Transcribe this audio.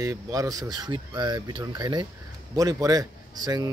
Aro chwng sweet bitoron khainai. Boni pore chwng.